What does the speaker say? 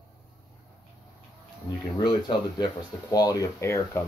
And you can really tell the difference, the quality of air coming.